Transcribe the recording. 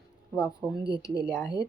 वाफवून घेतलेल्या आहेत.